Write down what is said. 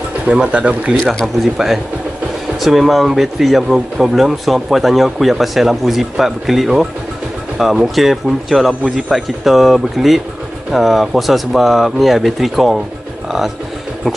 Memang tak ada berkelip lah lampu zipat eh. So memang bateri yang problem. So hampa tanya aku yang pasal lampu zipat berkelip tu. Mungkin punca lampu zipat kita berkelip, aku rasa sebab ni lah, bateri kong. Mungkin.